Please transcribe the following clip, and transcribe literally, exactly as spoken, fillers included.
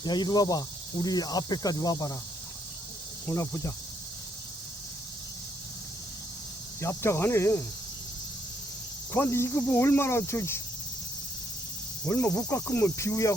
야, 이리 와봐. 우리 앞에까지 와봐라. 보나 보자. 얍작하네. 그런데 이거 뭐 얼마나 저 얼마 못 깎으면 비우야.